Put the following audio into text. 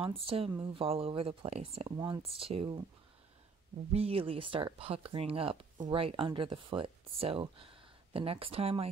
Wants to move all over the place. It wants to really start puckering up right under the foot. So the next time I